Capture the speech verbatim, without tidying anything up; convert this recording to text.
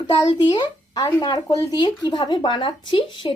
ডাল দিয়ে আর নারকোল দিয়ে কিভাবে বানাচ্ছি সে।